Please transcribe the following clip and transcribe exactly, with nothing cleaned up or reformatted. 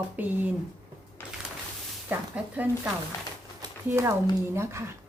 ปีน จาก pattern เก่า ที่เรามีนะคะ